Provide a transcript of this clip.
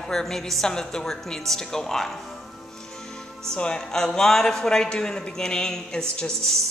Where maybe some of the work needs to go on. So a lot of what I do in the beginning is just